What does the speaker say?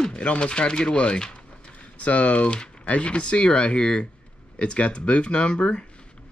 It almost tried to get away. So as you can see right here, it's got the booth number.